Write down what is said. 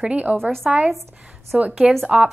Pretty oversized, so it gives